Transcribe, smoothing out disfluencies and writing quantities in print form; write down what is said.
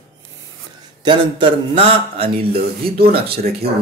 त्यानंतर ना आणि ल ही दोन अक्षरं घेऊन.